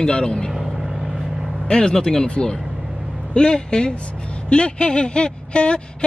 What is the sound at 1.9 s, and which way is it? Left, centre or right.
Speech, left.